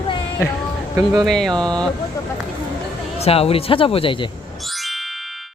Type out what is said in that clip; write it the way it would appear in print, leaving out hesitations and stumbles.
궁금해요. 자, 우리 찾아보자 이제.